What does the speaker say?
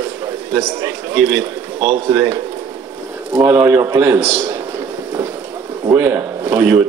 Let's give it all today. What are your plans? Where will you